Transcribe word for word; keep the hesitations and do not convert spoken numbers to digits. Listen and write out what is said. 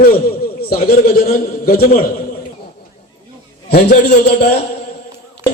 सागर गजानन गजमळ ह्यांच्यासाठी जोरदार टाळ्या.